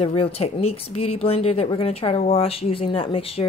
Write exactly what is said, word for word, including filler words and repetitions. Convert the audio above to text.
The Real Techniques Beauty Blender that we're gonna try to wash using that mixture.